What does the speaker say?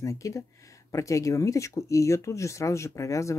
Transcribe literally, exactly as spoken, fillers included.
Накида, протягиваем ниточку и ее тут же сразу же провязываем.